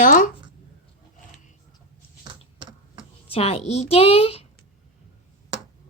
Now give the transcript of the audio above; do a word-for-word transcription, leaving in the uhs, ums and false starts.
자, 이게.